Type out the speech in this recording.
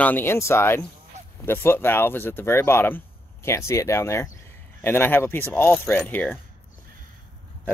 On the inside, the foot valve is at the very bottom. Can't see it down there. And then I have a piece of Awlthread here.